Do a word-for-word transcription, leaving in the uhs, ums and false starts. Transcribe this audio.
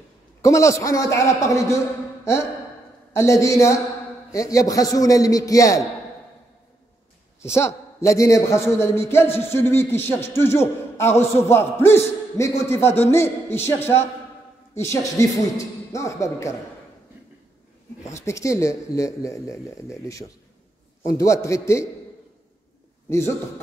Comme Allah سبحانه وتعالى a parlé de, hein, الذين يبخسون المكيال. C'est ça. الذين يبخسون المكيال, c'est celui qui cherche toujours à recevoir plus, mais quand il va donner, il cherche à, il cherche des fuites. Non, أحباب الكرام. Faut respecter le, le, le, les choses. On doit traiter les autres.